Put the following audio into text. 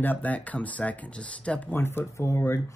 Up, that comes second. Just step one foot forward.